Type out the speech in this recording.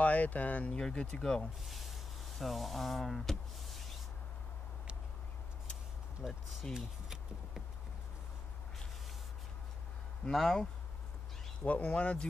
It and you're good to go. So let's see. Now what we want to do